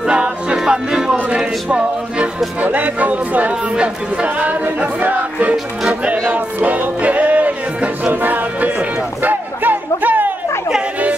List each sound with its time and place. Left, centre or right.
0.0 s music: centre
1.1 s speech: right
2.6 s speech: right
6.0 s music: right